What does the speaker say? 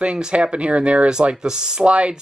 things happen here and there is like the slide